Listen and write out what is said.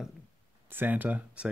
Santa.